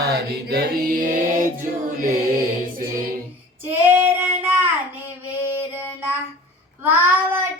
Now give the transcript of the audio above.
દરિયે ઝૂલે છે. ઝેરના ને વેરના વાવટા.